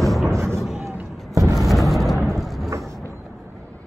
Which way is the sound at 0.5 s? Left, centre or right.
Centre.